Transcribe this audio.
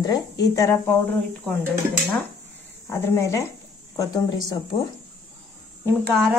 ಅಂದರೆ ಈ ಥರ ಪೌಡ್ರು ಇಟ್ಕೊಂಡು ಇದನ್ನು ಅದ್ರ ಮೇಲೆ ಕೊತ್ತಂಬರಿ ಸೊಪ್ಪು, ನಿಮ್ಗೆ ಖಾರ.